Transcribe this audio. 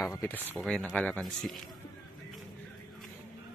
Papitas po kayo ng kalamansi.